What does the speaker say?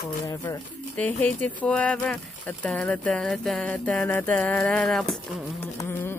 Forever. They hate it forever.